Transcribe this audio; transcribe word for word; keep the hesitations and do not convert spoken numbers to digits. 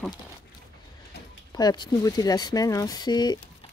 Après, la petite nouveauté de la semaine, hein, c'est